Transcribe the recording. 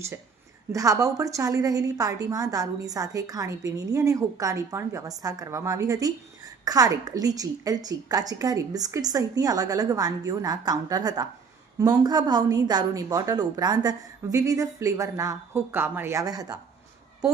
છે. ધાબા ઉપર ચાલી રહેલી પાર્ટીમાં દારૂની સાથે ખાણીપીણીની અને હુક્કાની પણ વ્યવસ્થા કરવામાં આવી હતી. ખારેક, લીચી, એલચી, કાચી કેરી, બિસ્કિટ સહિતની અલગ અલગ વાનગીઓના કાઉન્ટર હતા. મોંઘા ભાવની દારૂની બોટલો ઉપરાંત વિવિધ ફ્લેવરના હુક્કા મળી આવ્યા હતા.